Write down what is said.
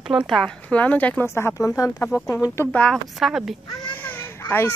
Plantar. Lá onde é que nós tava plantando, tava com muito barro, sabe? Aí.